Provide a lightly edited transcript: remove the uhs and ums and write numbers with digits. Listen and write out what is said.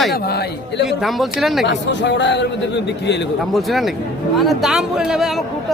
ভাই। কি দাম বলছিলেন নাকি? 500-600 টাকার মধ্যে বিক্রি হলো। দাম বলছিলেন নাকি? মানে দাম বলে নেবে আমার।